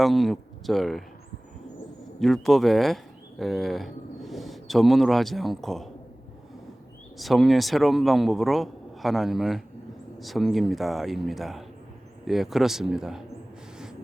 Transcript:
6절 율법에 전문으로 하지 않고 성령의 새로운 방법으로 하나님을 섬깁니다. 입니다. 예, 그렇습니다.